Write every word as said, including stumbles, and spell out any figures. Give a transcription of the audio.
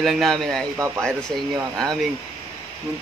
Lang namin ay ipapakita sa inyo ang aming.